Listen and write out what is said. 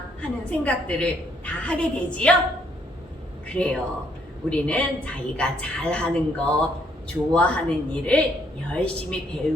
하는 생각들을 다 하게 되지요? 그래요. 우리는 자기가 잘하는 것, 좋아하는 일을 열심히 배우고.